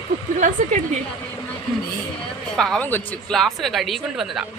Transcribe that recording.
Glass ഒക്കെ ഉണ്ട്. പാവം കൊച്ചു ഗ്ലാസ് ഒക്കെ കഴുകിക്കൊണ്ട് വന്നതാ.